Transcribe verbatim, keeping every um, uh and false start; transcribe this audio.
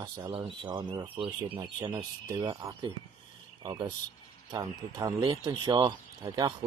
Eile anseo nuair a fuair siad na tinneas dubha acu. Agus tá an léacht anseo, tá gach.